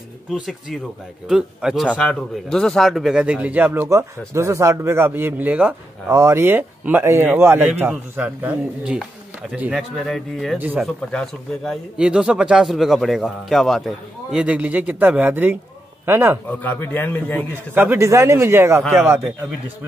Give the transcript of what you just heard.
260 का है केवल। अच्छा, 260 रुपए का। 260 रुपए का देख लीजिए आप लोगों को 260 रुपए का ये मिलेगा। और ये वो अलग था। 260 का जी। अच्छा, नेक्स्ट वैरायटी है 250 रुपए का। ये 250 रुपए का पड़ेगा। क्या बात है, ये देख लीजिए कितना बेहतरीन है ना। और काफी डिजाइन मिल जाएंगी इसके साथ, काफी डिजाइन मिल जाएगा। क्या बात है। अभी डिस्प्ले।